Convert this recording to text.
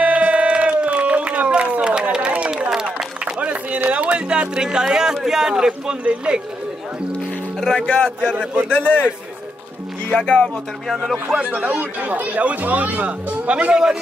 Un aplauso para la ida. Ahora se viene la vuelta, 30 de Astian, responde Lec. Arranca Astian, responde Lex. Y acá vamos terminando los cuartos, la última. La última, última. Para mí.